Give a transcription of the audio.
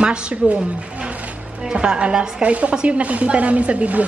Mushroom. Tsaka Alaska. Ito kasi yung nakikita namin sa video.